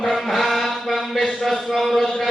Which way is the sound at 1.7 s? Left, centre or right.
Centre.